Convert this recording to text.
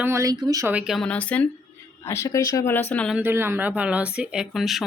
আসসালামু আলাইকুম, সবাই কেমন আছেন? আশা করি সবাই ভালো আছেন। আলহামদুলিল্লাহ আমরা ভালো আছি। এখন।